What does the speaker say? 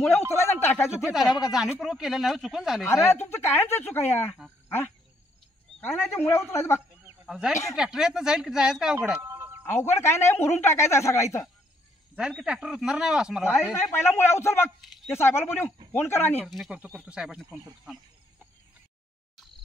मुळे उचलायचं आणि टाकायचं. चुकून झालं बघा, जाणीवपूर्वक केलं नाही हो, चुकून झाले. अरे तुमचं कायमच चुका या. हा काय नाही, ते मुळे उचलायचं बघ. अहो, जाईल की ट्रॅक्टर येत ना, जाईल की, जायचं काय अवघड आहे? अवघड काय नाही, मुरुम टाकायचा सगळा इथं. जाईल की ट्रॅक्टर उतरणार नाही हो असं मला वाटतंय. काय नाही, पहिला मुळ्या उचल बघ. ते साहेबाला बोलू, फोन करा आणि. मी करतो साहेबांनी फोन करतो, थांबा.